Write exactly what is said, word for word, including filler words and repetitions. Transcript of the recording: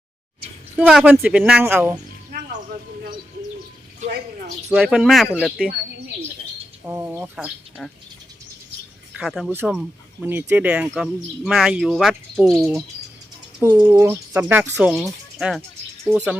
คือว่าเพิ่นสิเป็นนั่งเอา นั่งเอาไปคุณยังสวยคุณเอา สวยเพิ่นมาพุ่นละติ อ๋อค่ะค่ะ ค่ะท่านผู้ชมมื้อนี้เจ๊แดงก็มาอยู่วัดปู่ ปู่สำนักสงฆ์เออปู่สำ